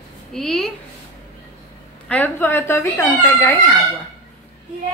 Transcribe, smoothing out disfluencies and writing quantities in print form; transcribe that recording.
E aí eu tô evitando pegar em água.